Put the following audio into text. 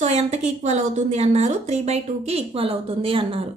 So ఎంతకి equal అవుతుంది అన్నారు? 3/2కి ఈక్వల్ అవుతుంది అన్నారు.